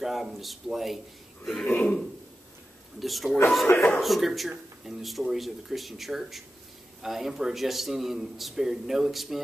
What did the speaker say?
And display the stories of Scripture and the stories of the Christian Church. Emperor Justinian spared no expense.